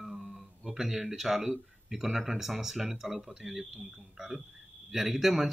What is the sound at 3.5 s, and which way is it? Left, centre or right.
Speech, right.